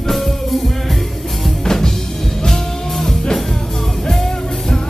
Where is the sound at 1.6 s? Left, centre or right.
Centre.